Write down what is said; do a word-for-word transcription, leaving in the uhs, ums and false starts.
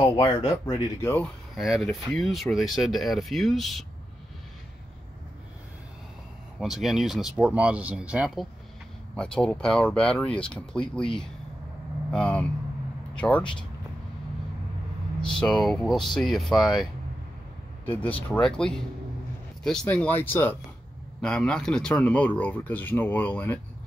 All wired up, ready to go. I added a fuse where they said to add a fuse. Once again, using the SportMod as an example, my total power battery is completely um, charged. So we'll see if I did this correctly. If this thing lights up, now I'm not going to turn the motor over because there's no oil in it.